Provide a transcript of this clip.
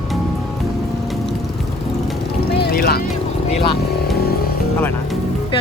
นี่ละนี่ละ อร่อยนะ